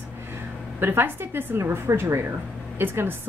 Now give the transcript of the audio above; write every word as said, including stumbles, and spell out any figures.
But if I stick this in the refrigerator, it's gonna